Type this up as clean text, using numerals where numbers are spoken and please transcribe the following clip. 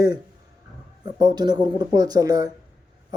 पावती न करून कुठं पळत चालला आहे?